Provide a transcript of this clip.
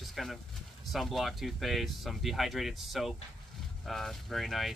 Just kind of sunblock toothpaste, some dehydrated soap, very nice.